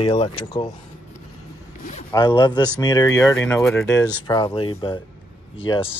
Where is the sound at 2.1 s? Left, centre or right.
Centre.